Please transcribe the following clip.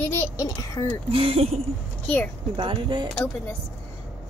Did it and it hurt. Here. You botted it? Open this.